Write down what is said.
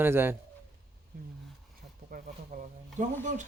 যায়। সাপ পোকার কথা বলা যায় না। যখন তখন।